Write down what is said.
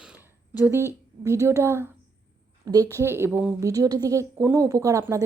যদি ভিডিওটা দেখে এবং ভিডিওটি থেকে কোনো উপকার আপনাদের।